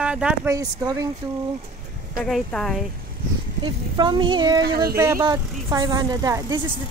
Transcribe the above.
That way is going to Tagaytay. If from here, you will pay about 500. This is the